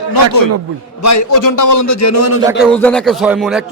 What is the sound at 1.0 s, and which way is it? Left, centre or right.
A man's voice, left.